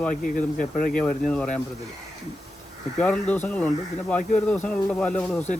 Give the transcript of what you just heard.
ബാക്കിയൊക്കെ നമുക്ക് എപ്പോഴൊക്കെയാണ് വരുന്നതെന്ന് പറയാൻ പറ്റത്തില്ല. മിക്കവാറും ദിവസങ്ങളുണ്ട്. പിന്നെ ബാക്കി വരുന്ന ദിവസങ്ങളിലുള്ള പാല് നമ്മൾ സൊസൈറ്റി.